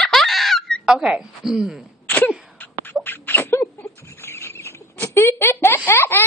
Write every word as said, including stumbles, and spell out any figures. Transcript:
Okay.